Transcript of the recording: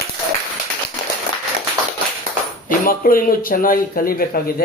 ಈ ಮಕ್ಕಳು ಇನ್ನೂ ಚೆನ್ನಾಗಿ ಕಲಿಬೇಕಾಗಿದೆ.